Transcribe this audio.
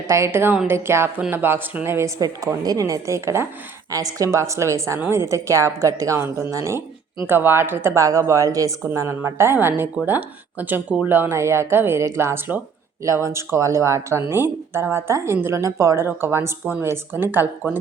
టైట్గా ఉండే క్యాప్ ఉన్న బాక్స్లోనే వేసి పెట్టుకోండి. నేనైతే ఇక్కడ ఐస్ క్రీమ్ బాక్స్లో వేసాను. ఇదైతే క్యాప్ గట్టిగా ఉంటుందని. ఇంకా వాటర్ అయితే బాగా బాయిల్ చేసుకున్నాను అనమాట. ఇవన్నీ కూడా కొంచెం కూల్ డౌన్ అయ్యాక వేరే గ్లాస్లో ఇలా ఉంచుకోవాలి వాటర్ అన్నీ. తర్వాత ఇందులోనే పౌడర్ ఒక 1 స్పూన్ వేసుకొని కలుపుకొని.